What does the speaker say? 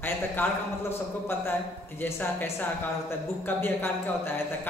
आयताकार का मतलब सबको पता है कि जैसा कैसा आकार होता है, बुक का भी आकार क्या होता है, आयताकार।